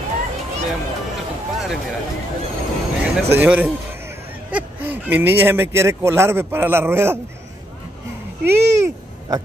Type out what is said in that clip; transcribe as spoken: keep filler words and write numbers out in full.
Compadre, mira. Señores, mi niña se me quiere colarme para la rueda. Y